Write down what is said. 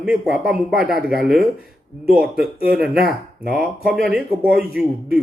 မ့ၢ်ပှၤဘၣ်မူဘၣ်ဒါတဂၤလၢ ဒိးတအၢနနၤ ခီပညီန့ၣ် ကဘီယူၤဒုး